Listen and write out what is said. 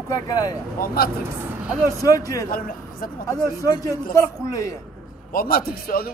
Kaa galaya. Waa Matrix. Adoo soo jeeda, adoo soo jeeda dalaq ku leeyahay. Waa Matrix.